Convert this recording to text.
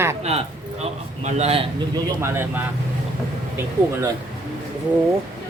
เอามาเลยยกมาเลยมา เดี๋ยวคู่มันเลย โอ้โห